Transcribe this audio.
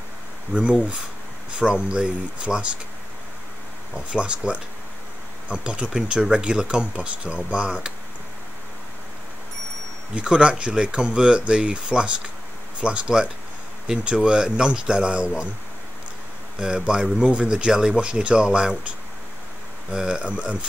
Remove from the flask or flasklet and pot up into regular compost or bark. You could actually convert the flasklet into a non-sterile one by removing the jelly, washing it all out, and